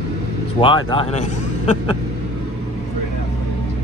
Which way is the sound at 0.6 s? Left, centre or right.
Centre.